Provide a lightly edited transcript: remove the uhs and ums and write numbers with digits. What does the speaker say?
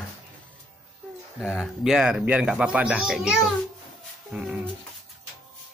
Nah, biar nggak apa-apa dah kayak gitu.